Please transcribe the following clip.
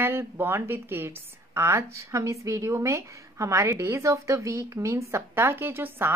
Bond with Kids. आज हम इस वीडियो में हमारे days of the week mean सप्ताह के जो 7